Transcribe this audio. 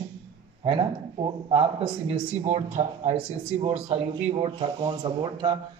है ना, वो आपका CBSE board था, ICSE board था, UP board था, कौन सा बोर्ड था?